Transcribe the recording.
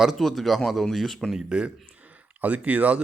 மருத்துவத்துக்காகவும் அதை வந்து யூஸ் பண்ணிக்கிட்டு அதுக்கு ஏதாவது.